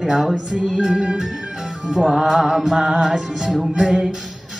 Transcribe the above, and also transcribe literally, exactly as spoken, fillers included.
了时，我嘛是想欲。